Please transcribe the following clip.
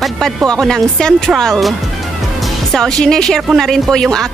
Padpad po ako ng Central. So, sineshare ko na rin po yung